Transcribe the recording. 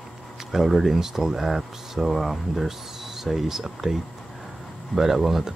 I already installed apps, so there's says update, but I will not.